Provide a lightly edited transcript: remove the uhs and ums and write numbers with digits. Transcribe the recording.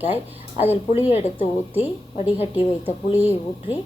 அதில் புளியை எடுத்து ஊற்றி வடிகட்டி வைத்த புளியை ஊற்றி.